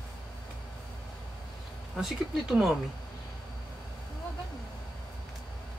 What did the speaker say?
Ang sikip nito, mami. Luwagan mo.